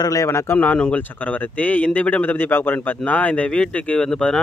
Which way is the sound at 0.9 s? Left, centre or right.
Left.